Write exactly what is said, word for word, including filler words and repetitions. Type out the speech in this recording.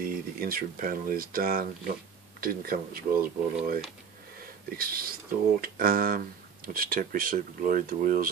The instrument panel is done. Not didn't come up as well as what I thought. Um, I just temporarily super glued the wheels.